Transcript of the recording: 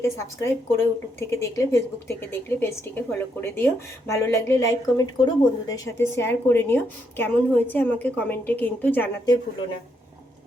Subscribe করে, YouTube থেকে দেখলে, ফেসবুক থেকে দেখলে পেজটিকে ফলো করে দিও। ভালো লাগলে লাইক কমেন্ট করো, বন্ধুদের সাথে শেয়ার করে নিও। কেমন হয়েছে আমাকে কমেন্টে কিন্তু জানাতে ভুলো না।